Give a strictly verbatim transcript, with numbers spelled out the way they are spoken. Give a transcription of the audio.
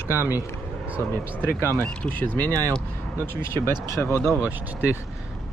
Sobie pstrykamy, tu się zmieniają. No oczywiście bezprzewodowość tych.